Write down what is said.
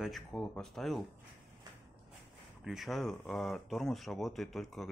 Датчик Холла поставил, включаю, а тормоз работает только.